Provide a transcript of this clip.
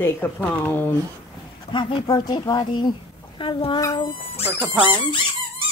Capone. Happy birthday, buddy. Hello. For Capone.